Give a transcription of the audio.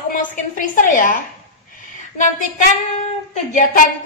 Aku masukin freezer ya. Nantikan kegiatan.